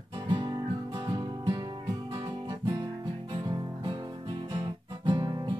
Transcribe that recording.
(no speech)